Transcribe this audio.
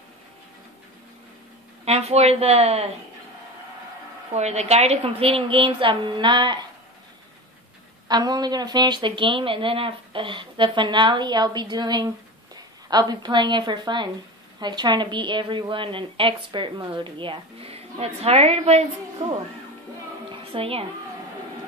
And for the guide to completing games, I'm only gonna finish the game, and then after the finale, I'll be playing it for fun. Like trying to beat everyone in expert mode. Yeah. It's hard, but it's cool. So yeah.